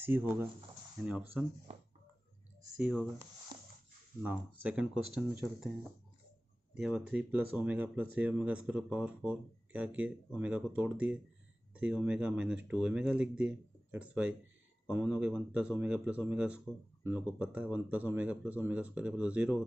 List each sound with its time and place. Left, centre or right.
0.0 s speech: centre
2.8 s speech: centre
6.8 s speech: centre